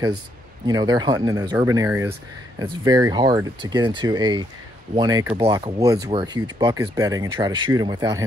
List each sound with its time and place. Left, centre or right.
0.7 s speech: centre